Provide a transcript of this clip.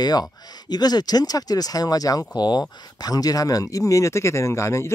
이것을 전착제를 사용하지 않고 방제를 하면 잎면이 어떻게 되는가 하면.